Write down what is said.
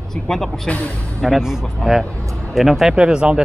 50% diminui bastante. É. E não tem previsão.